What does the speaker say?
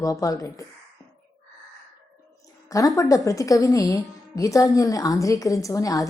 గోపాలరెడ్డి. కనపడ్డ ప్రతి కవిని గీతాంజలిని ఆంధ్రీకరించమని.